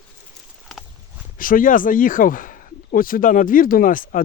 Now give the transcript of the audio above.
Що я заїхав от сюди на двір до нас, а